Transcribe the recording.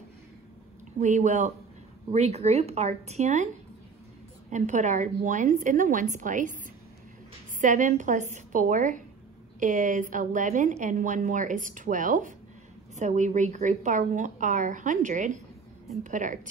We will regroup our 10 and put our ones in the ones place. 7 plus 4 is 11, and one more is 12. So we regroup our 100 and put our